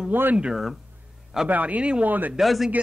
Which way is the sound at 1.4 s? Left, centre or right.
Right.